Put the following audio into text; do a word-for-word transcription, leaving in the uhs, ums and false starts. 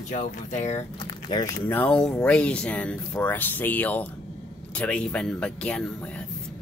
Over there, there's no reason for a seal to even begin with.